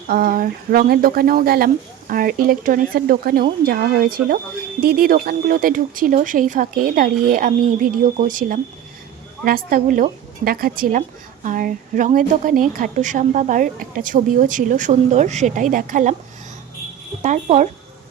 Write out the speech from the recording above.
আর রঙের দোকানেও গেলাম, আর ইলেকট্রনিক্সের দোকানেও যাওয়া হয়েছিল। দিদি দোকানগুলোতে ঢুকছিল, সেই ফাঁকে দাঁড়িয়ে আমি ভিডিও করছিলাম, রাস্তাগুলো দেখাচ্ছিলাম। আর রঙের দোকানে খাটু শ্যাম বাবার একটা ছবিও ছিল সুন্দর, সেটাই দেখালাম। তারপর।